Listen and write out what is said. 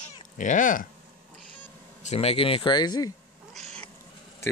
Yeah. Is he making you crazy? Is he